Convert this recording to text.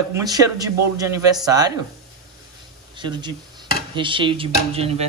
Com muito cheiro de bolo de aniversário. Cheiro de recheio de bolo de aniversário.